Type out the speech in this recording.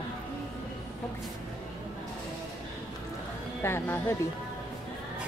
Okay. Find my hoodie.